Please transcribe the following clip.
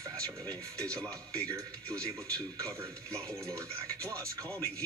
Faster relief. It's a lot bigger. It was able to cover my whole lower back. Plus, calming.